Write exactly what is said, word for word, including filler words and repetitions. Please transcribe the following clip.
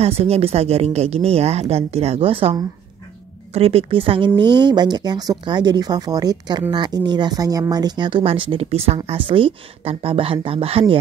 Hasilnya bisa garing kayak gini ya dan tidak gosong. Keripik pisang ini banyak yang suka, jadi favorit karena ini rasanya manisnya tuh manis dari pisang asli tanpa bahan tambahan ya.